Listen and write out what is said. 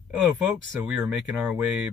Hello folks, so we are making our way